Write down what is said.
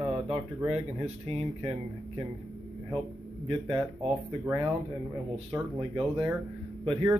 Dr. Gregg and his team can help get that off the ground, and we'll certainly go there. But here